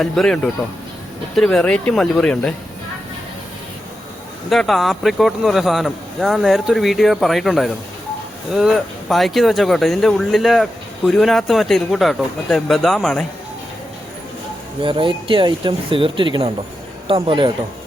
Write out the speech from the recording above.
Mulberry ഉണ്ട് കേട്ടോ. ഒത്തിരി വെറൈറ്റി മൽബറി ഉണ്ട്. ഇതാ കേട്ടോ ആപ്രിക്കോട്ട് എന്ന് പറയുന്ന സാധനം. ഞാൻ നേരത്തെ ഒരു വീഡിയോ പറഞ്ഞിട്ടുണ്ടായിരുന്നു. ഇത് പാക്ക് ചെയ്ത് വെച്ചോട്ടോ. ഇതിന്റെ ഉള്ളിലെ കുരുവിനകത്ത് മറ്റേ ഇത് കൂട്ടാ കേട്ടോ, മറ്റേ ബദാമാണേ. Variety item cigarette ഇരിക്കണ കേട്ടോ, ഇഷ്ടം പോലെ കേട്ടോ.